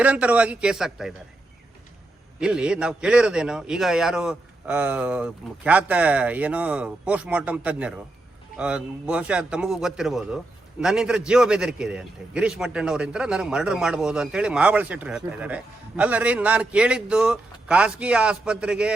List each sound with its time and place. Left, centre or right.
0.0 s a man's voice: centre
2.4 s a man's voice: centre